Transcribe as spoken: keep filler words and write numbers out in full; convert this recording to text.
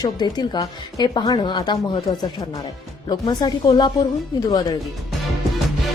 हिशोब देतील का, हे पाहणं आता महत्वाचं ठरणार आहे. लोकमतसाठी कोल्हापूरहून मी दुर्वा दळवी.